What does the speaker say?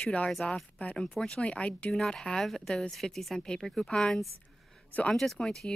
$2 off, but unfortunately I do not have those 50-cent paper coupons. So I'm just going to